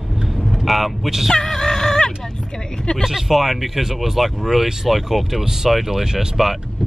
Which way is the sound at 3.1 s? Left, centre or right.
Centre.